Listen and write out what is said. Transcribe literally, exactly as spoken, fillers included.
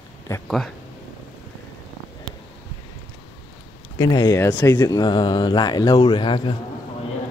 Đẹp quá. Cái này xây dựng lại lâu rồi ha cơ.